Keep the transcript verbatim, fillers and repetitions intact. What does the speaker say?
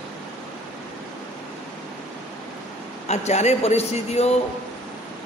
આ ચારેય પરિસ્થિતિઓ.